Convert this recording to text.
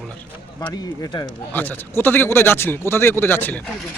বাড়ি এটা। আচ্ছা আচ্ছা, কোথা থেকে কোথায় যাচ্ছিলেন? কোথা থেকে কোথায় যাচ্ছিলেন?